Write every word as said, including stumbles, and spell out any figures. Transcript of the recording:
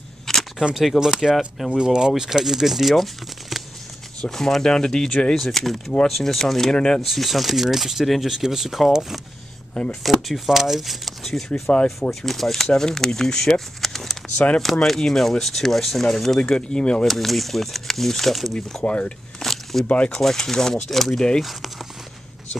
To come take a look at, and we will always cut you a good deal. So come on down to D J's. If you're watching this on the internet and see something you're interested in, just give us a call. I'm at four two five, two three five, four three five seven. We do ship. Sign up for my email list too. I send out a really good email every week with new stuff that we've acquired. We buy collections almost every day. So